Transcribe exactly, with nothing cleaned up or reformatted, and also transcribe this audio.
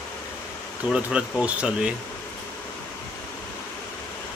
थोडा थोडाच पाऊस चालू आहे.